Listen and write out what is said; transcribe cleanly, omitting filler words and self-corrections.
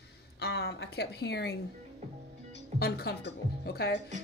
I kept hearing uncomfortable, okay?